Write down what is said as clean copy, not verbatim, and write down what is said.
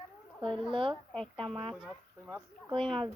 ধরলো একটা মাছ, কই মাছ।